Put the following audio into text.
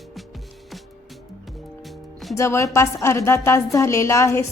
जवळपास अर्धा तास झालेला आहे.